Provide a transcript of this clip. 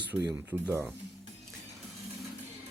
Туди.